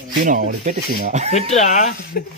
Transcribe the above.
Scene వాడు పెట్టి scene. పెట్టురా.